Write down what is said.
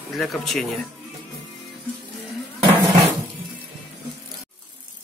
Для копчения.